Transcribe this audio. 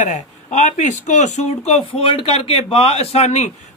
है। आप इसको सूट को फोल्ड करके बआसानी।